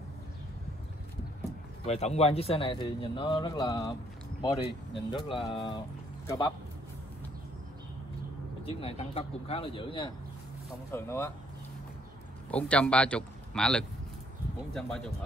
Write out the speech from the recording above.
Về tổng quan chiếc xe này thì nhìn nó rất là body, nhìn rất là cơ bắp. Chiếc này tăng tốc cũng khá là dữ nha, không thường đâu á. 430 mã lực. 430 mã.